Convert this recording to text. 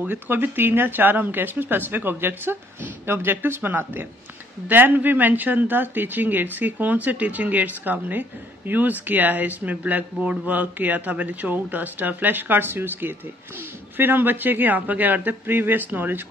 होगी। तो कोई भी 3 या 4 हम क्या इसमें स्पेसिफिक ऑब्जेक्टिव्स बनाते हैं। Then we mention the teaching aids की कौन से टीचिंग एड्स का हमने यूज किया है। इसमें black board work किया था मैंने, चौक, duster, flash cards use किए थे। फिर हम बच्चे के यहाँ पर क्या करते हैं, प्रीवियस नॉलेज।